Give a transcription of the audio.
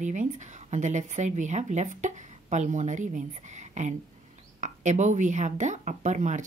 Veins. On the left side we have left pulmonary veins, and above we have the upper margin.